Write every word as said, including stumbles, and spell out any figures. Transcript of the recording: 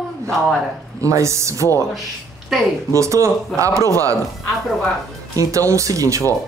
Da hora. Mas, vó... Gostei. Gostou? Aprovado. Aprovado. Então, é o seguinte, vó.